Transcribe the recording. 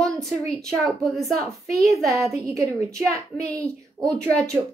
Want to reach out, but there's that fear there that you're going to reject me or dredge up